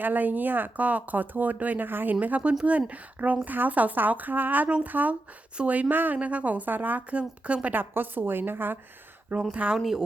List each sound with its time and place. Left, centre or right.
0.0 s speech: right
0.8 s speech: right
1.9 s a woman's voice: right
2.2 s a woman's voice: right
5.9 s speech: right
6.1 s a woman's voice: right
7.1 s a woman's voice: right
7.7 s a woman's voice: right
9.3 s a woman's voice: right
9.7 s speech: centre